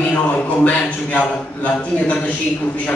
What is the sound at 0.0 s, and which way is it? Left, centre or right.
A man's voice, left.